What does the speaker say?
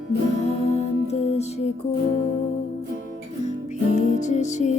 만드시고 빚으시고.